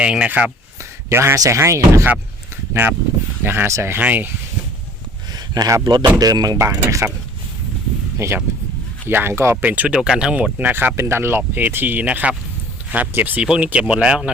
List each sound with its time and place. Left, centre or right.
0.0 s speech: centre
1.1 s speech: right
3.4 s speech: right
3.7 s speech: right
3.9 s speech: right
5.3 s speech: right
6.1 s speech: right
6.6 s speech: right
8.2 s speech: right
9.0 s speech: right
9.6 s speech: right
10.0 s speech: centre
10.3 s speech: right
13.4 s speech: centre